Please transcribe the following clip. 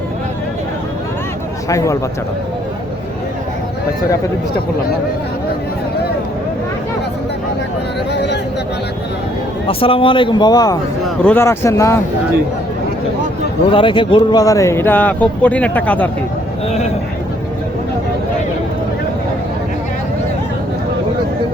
শাহিওয়াল বাচ্চাটা। ভাই সরি, আপনাদের ডিস্টার্ব করলাম না। আসসালামু আলাইকুম বাবা, রোজা রাখছেন না? জি। রোজা রেখে গরুর বাজারে, এটা খুব কঠিন একটা কাজ আর কি।